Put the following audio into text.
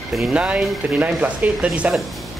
29, 29 plus 8, 37.